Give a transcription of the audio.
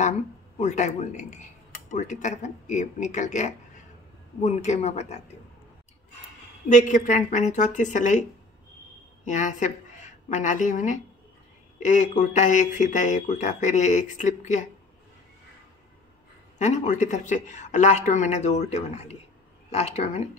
हम उल्टा ही बुन लेंगे, उल्टी तरफ है, ये निकल गया, बुन के मैं बताती हूँ। देखिए फ्रेंड्स, मैंने चौथी सिलाई यहाँ से बना ली। मैंने एक उल्टा एक सीधा एक उल्टा, फिर एक स्लिप किया है ना उल्टी तरफ से, और लास्ट में मैंने दो उल्टे बना लिए। लास्ट में मैंने।